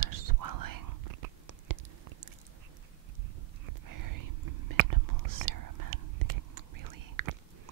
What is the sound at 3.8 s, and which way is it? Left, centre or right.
Whispering, right.